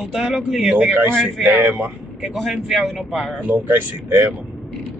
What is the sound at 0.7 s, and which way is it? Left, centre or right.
Speech, right.